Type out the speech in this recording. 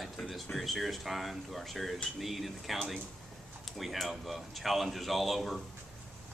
To this very serious time, to our serious need in the county. We have challenges all over.